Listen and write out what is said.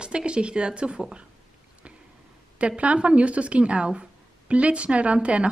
Geschichte dazu vor. Der Plan von Justus ging auf. Blitzschnell rannte er nach